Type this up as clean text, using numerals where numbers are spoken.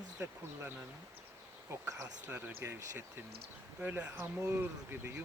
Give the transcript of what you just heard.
De kullanın. O kasları gevşetin. Böyle hamur gibi.